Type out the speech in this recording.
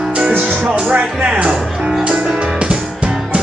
This is called Right Now.